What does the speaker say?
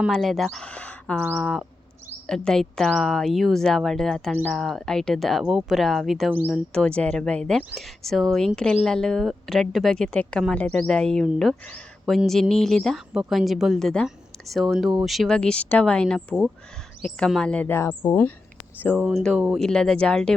ಮಲೆದ ದೈತ use ಆವಡ್ ಅತಂಡ ಐಟ್ ಒವು ಪೂರ ವಿಧ ಉಂಡು ತೋಜಾಯೆರೆ ಬೈದೆ. ಸೊ ಎಂಕ್ಲೆ ಇಲ್ಲಲ್ ರಡ್ಡ್ ಬಗೆತ ಎಕ್ಕಮಲೆದ ದೈ ಉಂಡು. ಒಂಜಿ ನೀಲಿದ ಬೊಕೊಂಜಿ ಬೊಲ್ದುದ. ಸೊ ಉಂದು ಶಿವಗ್ ಇಷ್ಟವಾಯಿನ ಪೂ ಎಕ್ಕಮಾಲೆದ ಪೂ. ಸೊ ಉಂದು ಇಲ್ಲದ ಜಾಲ್ಡೆ.